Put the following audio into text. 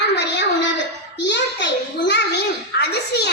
பாரம்பரிய உணவு இயற்கை உணவின் அதிசய.